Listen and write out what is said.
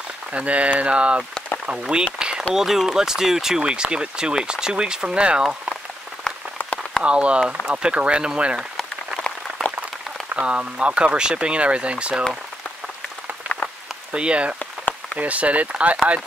And then a week, let's do 2 weeks. Give it 2 weeks. 2 weeks from now, I'll pick a random winner. I'll cover shipping and everything. So, but yeah, like I said,